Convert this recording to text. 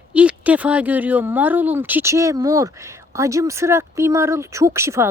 İlk defa görüyorum marulun çiçeği mor. Acımsırak bir marul, çok şifalı.